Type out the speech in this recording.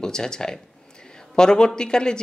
বোঝা যায়। পরবর্তীকালে।